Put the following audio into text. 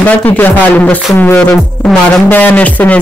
Da video halinde sunuyorum. Umarım beğenirsiniz.